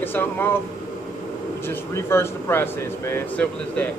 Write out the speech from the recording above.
Something off, just reverse the process, man. Simple as that.